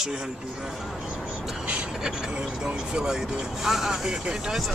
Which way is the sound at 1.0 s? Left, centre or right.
Centre.